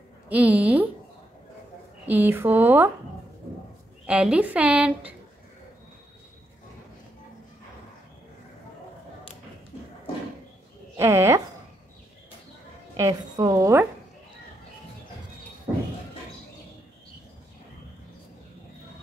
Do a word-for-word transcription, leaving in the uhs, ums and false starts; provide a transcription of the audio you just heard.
E, E for elephant. F, F for